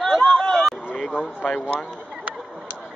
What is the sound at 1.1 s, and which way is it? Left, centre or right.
Speech, left.